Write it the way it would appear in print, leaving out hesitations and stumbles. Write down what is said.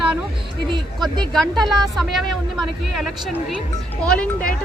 ఇది కొద్ది గంటల సమయమే ఉంది మనకి ఎలక్షన్కి. Polling date.